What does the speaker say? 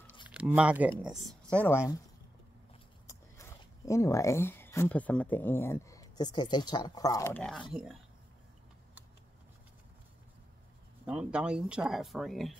My goodness. So anyway, I'm gonna put some at the end just because they try to crawl down here. Don't even try it, friend.